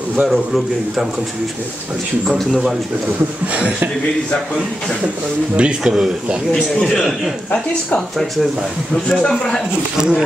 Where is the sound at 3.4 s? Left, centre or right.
Right.